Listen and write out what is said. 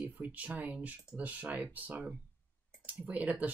If we change the shape, so if we edit the